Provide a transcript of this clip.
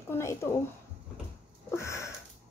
Ko na ito, oh.